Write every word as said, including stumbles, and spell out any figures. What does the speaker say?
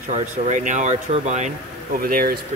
Charge. So right now our turbine over there is